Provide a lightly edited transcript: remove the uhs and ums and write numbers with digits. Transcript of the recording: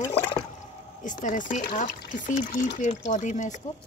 इस तरह से आप किसी भी पेड़ पौधे में इसको।